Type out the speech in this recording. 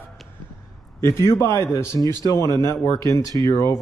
If you buy this and you still want to network into your